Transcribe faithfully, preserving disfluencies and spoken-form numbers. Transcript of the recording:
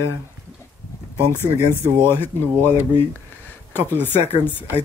Bouncing against the wall, hitting the wall every couple of seconds. I